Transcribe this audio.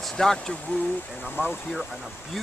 It's Dr. Wu, and I'm out here on a